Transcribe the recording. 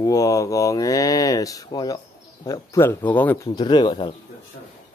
Bokonge koyo bal bokonge bundere kok, Sal.